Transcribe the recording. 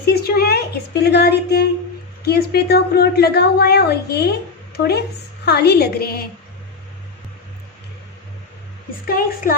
जो है इस पे लगा देते हैं कि इस पे तो अखरोट लगा हुआ है और ये थोड़े खाली लग रहे हैं। इसका एक।